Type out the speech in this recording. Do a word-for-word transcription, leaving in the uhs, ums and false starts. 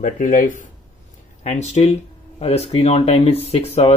Battery life, and still uh, the screen on time is six hours.